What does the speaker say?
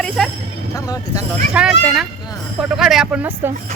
Sir. चांगलं वाटतं, चांगलं वाटतं. छान वाटतंय ना? फोटो काढूया आपण मस्त.